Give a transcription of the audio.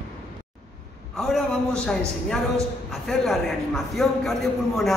Ahora vamos a enseñaros a hacer la reanimación cardiopulmonar.